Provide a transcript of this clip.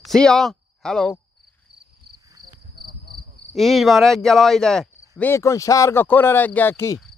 Szia! Hello! Így van reggel, ajde! Vékony sárga kora reggel ki!